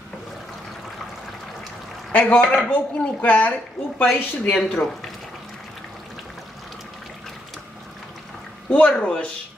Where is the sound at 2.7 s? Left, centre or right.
Left.